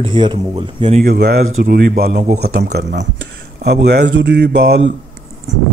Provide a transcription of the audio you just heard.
Hair removal यानी कि गैर ज़रूरी बालों को ख़त्म करना। अब गैर ज़रूरी बाल।